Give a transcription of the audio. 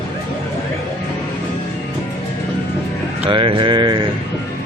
에헤.